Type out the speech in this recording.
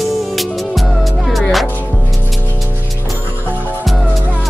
Period.